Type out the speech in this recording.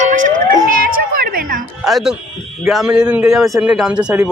আমার সাথে তো ম্যাচও করবে না। আরে তো গ্রামে যেদিনকে যাবে সেদিনকে গামছা শাড়ি।